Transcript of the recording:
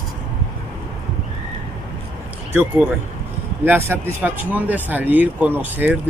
¿Qué ocurre? La satisfacción de salir, conocer,